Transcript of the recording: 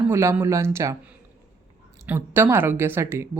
मुलामुलांच्या उत्तम आरोग्यासाठी.